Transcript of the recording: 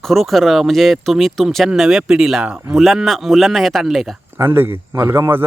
खरोखर म्हणजे तुम्ही तुमच्या नव्या पिढीला, मुलांना ह्यात आणलंय का? आणले की मुलगा माझा.